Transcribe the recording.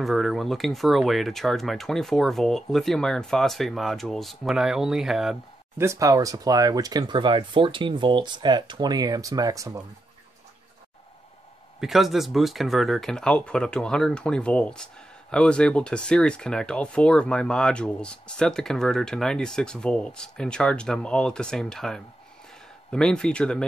Converter when looking for a way to charge my 24 volt lithium iron phosphate modules when I only had this power supply, which can provide 14 volts at 20 amps maximum. Because this boost converter can output up to 120 volts, I was able to series connect all four of my modules, set the converter to 96 volts, and charge them all at the same time. The main feature that